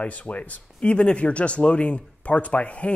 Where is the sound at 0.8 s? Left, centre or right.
Left.